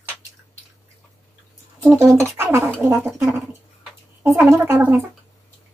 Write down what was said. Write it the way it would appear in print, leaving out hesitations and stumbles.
뒤늦게 웬 또 축가를 받아, 우리가 또 부탁을 받아가지고. 연습 한번 해볼까요, 먹으면서?